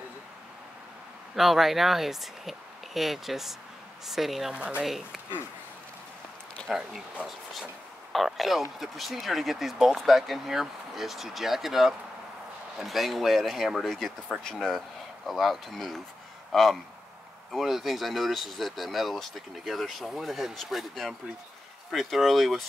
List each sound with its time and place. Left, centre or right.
1.3 s speech: centre
4.6 s speech: centre
4.8 s speech: centre
6.7 s speech: centre
8.1 s speech: centre